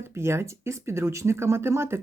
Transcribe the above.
5 із підручника «Математика.